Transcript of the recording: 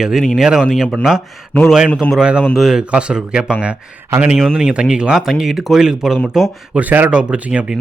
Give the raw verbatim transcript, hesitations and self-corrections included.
நீங்கள் நேராக வந்தீங்க அப்படின்னா நூறுரூவாய் நூற்றம்பது ரூபாய் தான் வந்து காசு இருக்கும் கேட்பாங்க. அங்கே நீங்கள் வந்து நீங்கள் தங்கிக்கலாம். தங்கிக்கிட்டு கோயிலுக்கு போகிறது மட்டும் ஒரு ஷேர் ஆட்டோ பிடிச்சிங்க அப்படின்னா.